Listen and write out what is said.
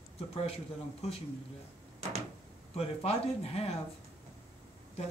the pressure that I'm pushing it at. But if I didn't have that